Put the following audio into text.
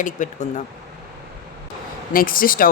పెట్టుకుందాం. Next stove.